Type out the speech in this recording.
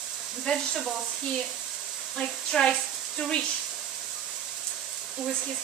Vegetables he like tries to reach with his.